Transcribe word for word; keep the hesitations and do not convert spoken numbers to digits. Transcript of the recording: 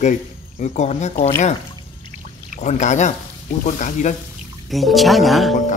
Còn nhá, còn nhá. Con cá nhá. Ui, con cá gì đây? 괜찮아. Con cá.